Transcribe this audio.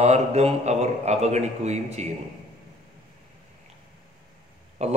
മാർഗം അവർ അവഗണിക്കുകയും ചെയ്യുന്നു.